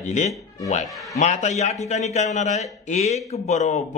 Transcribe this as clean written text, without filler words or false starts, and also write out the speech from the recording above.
भागिले वाय. मग आता या ठिकाणी काय होणार आहे? 1 बरोबर.